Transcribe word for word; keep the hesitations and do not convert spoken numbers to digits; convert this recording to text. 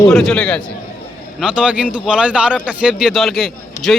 করে চলে গেছে, নতবা কিন্তু পলাশদা আরও একটা সেভ দিয়ে দলকে জয়ী।